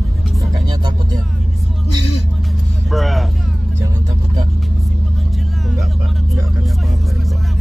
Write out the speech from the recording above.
Kakaknya takut ya? Jangan takut, Kak. Aku nggak akan ngapa-ngapain kok.